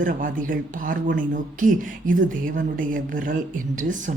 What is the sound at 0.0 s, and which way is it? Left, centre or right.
Speech, right.